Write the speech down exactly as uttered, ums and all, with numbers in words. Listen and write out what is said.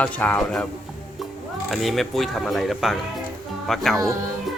เช้านะครับ อันนี้แม่ปุ้ยทำอะไรนะปลา ปลาเก๋า